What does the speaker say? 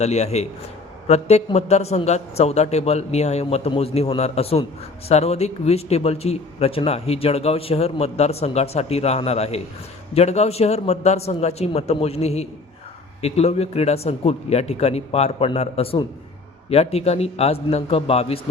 आली आहे. प्रत्येक मतदारसंघात 14 टेबल निहाय मतमोजणी होणार असून सर्वाधिक 20 टेबलची रचना ही जळगाव शहर मतदारसंघासाठी राहणार आहे. जळगाव शहर मतदारसंघाची मतमोजणी ही एकलव्य क्रीडा संकुल या ठिकाणी पार पडणार असून या ठिकाणी आज दिनांक 22.